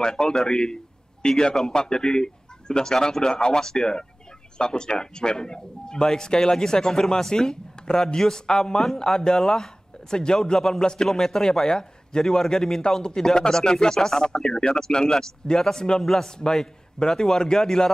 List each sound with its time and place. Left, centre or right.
0.0 s speech: centre